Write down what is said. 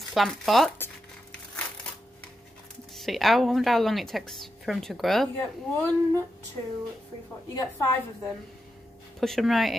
Plant pot. Let's see, I wonder how long it takes for them to grow. You get 1, 2, 3, 4. You get 5 of them. Push them right